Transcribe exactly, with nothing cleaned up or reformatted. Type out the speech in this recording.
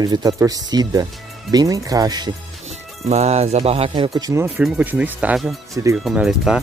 Ver, tá torcida, bem no encaixe. Mas a barraca ainda continua firme, continua estável. Se liga como ela está.